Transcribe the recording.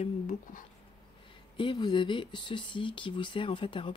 J'aime beaucoup. Et vous avez ceci qui vous sert en fait à